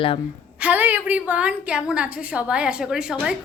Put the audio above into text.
Hello everyone, কেমন আছো সবাই? আশা করি সবাই।